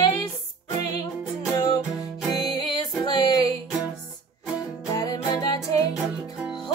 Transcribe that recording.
Spring to know his place. That in mind I take.